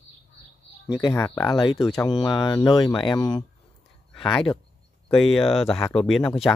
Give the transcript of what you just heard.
Những cây hạt đã lấy từ trong nơi mà em hái được cây giả hạc đột biến Nam Cánh Trắng.